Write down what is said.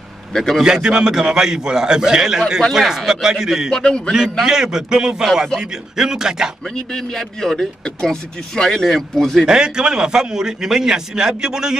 Ɖeke me. Yadema me gama va yi vɔ la evia le Voilà, kpa dzi de. Mi bia ye be gbe me va wa bi ye nu kata. Menyi be míabiɔ ɖe constitution ye le imposé. Ke me le ma fa mo ɖe mi me nya si mi abie bo ne.